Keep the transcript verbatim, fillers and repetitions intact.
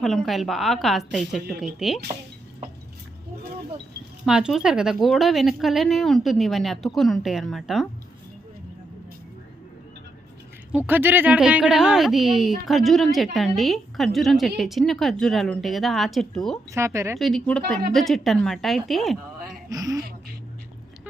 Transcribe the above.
ఫలంకాయలు బాగా కాస్తాయి చెట్టుకైతే. మా చూసారు కదా, గోడ వెనకాలనే ఉంటుంది, ఇవన్నీ అతుక్కొని ఉంటాయి అన్నమాట. ఇంకా ఇక్కడ ఇది ఖర్జూరం చెట్టు అండి. ఖర్జూరం చెట్టు, చిన్న ఖర్జూరాలు ఉంటాయి కదా ఆ చెట్టు. సో ఇది కూడా పెద్ద చెట్టు అనమాట. అయితే.